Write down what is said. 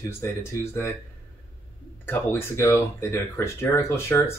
Tuesday to Tuesday. A couple weeks ago, they did a Chris Jericho shirt.